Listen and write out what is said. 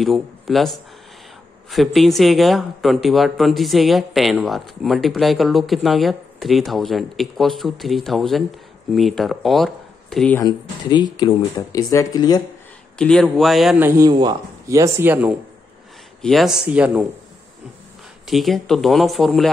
0 plus 15 से गया 20 बार, 20 से गया 10 बार, मल्टीप्लाई कर लो कितना गया 3000 equals to 3000 metre और 3 kilometre. Is that clear? Clear हुआ या नहीं हुआ? यस या नो? यस या नो? ठीक है, तो दोनों फॉर्मूले।